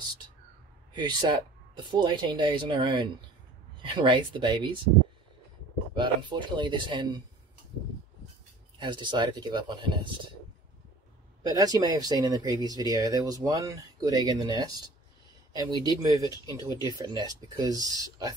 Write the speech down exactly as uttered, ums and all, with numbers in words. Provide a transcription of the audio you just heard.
Who sat the full eighteen days on her own and raised the babies. But unfortunately this hen has decided to give up on her nest. But as you may have seen in the previous video, there was one good egg in the nest, and we did move it into a different nest because I